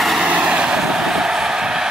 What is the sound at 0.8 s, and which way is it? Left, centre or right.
Vehicle, centre.